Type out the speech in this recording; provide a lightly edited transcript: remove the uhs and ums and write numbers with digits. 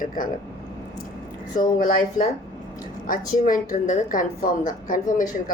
இருக்காங்க. ஸோ உங்கள் லைஃப்பில் அச்சீவ்மெண்ட் இருந்தது கன்ஃபார்ம் தான். கன்ஃபர்மேஷன்.